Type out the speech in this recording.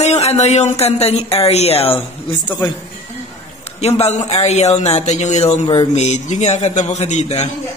Yung ano, yung kanta ni Ariel. Gusto ko. Yung bagong Ariel natin, yung Little Mermaid. Yung kinakanta mo kanina.